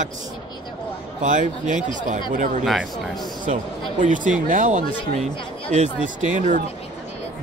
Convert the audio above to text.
5, Yankees 5, whatever it is. Nice, nice. So what you're seeing now on the screen is the standard.